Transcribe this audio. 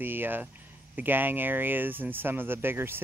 The gang areas and some of the bigger cities.